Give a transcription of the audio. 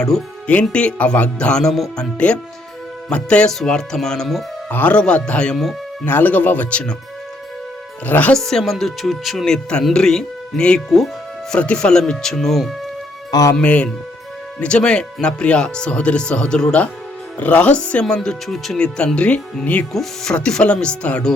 ఏంటి ఆ వాగ్దానము అంటే, మత్తయి సువార్తమానము 6వ అధ్యాయము 4వ వచనం, రహస్యమందు చూచు నీ తండ్రి నీకు ప్రతిఫలమిచ్చును. ఆమేన్. నిజమే నా ప్రియ సహోదరి సహోదరుడా, రహస్యమందు చూచు నీ తండ్రి నీకు ప్రతిఫలమిస్తాడు.